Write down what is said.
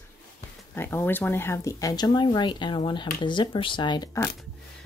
I always want to have the edge on my right and I want to have the zipper side up.